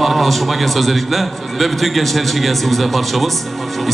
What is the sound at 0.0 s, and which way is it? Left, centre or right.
A man's voice, centre.